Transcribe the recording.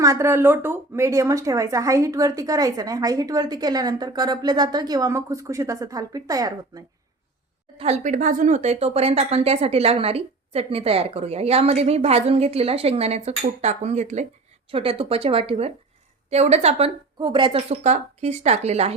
मात्र low to मीडियमच ठेवायचा, हाय हीटवरती करायचं नाही. हाय हीटवरती केल्यानंतर करपलं जातं किंवा मग खुसखुशीत असं थालपीठ तयार होत नाही. थालपीठ भाजून होतंय तोपर्यंत आपण त्यासाठी लागणारी चटणी तयार करूया. यामध्ये मी भाजून घेतलेला शेंगदाण्याचं कूट टाकून घेतले छोट्या तुपाच्या वाटीवर. तेवढंच आपण खोबऱ्याचा सुका खीस टाकलेला आहे.